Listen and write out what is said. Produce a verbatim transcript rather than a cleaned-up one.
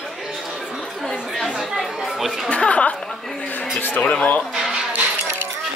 美味しい。ちょっと俺も。